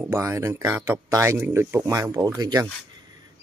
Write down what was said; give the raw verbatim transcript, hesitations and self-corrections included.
បាទនឹងការតុបតែងវិញដូចពុកម៉ែបងប្អូនឃើញអញ្ចឹង។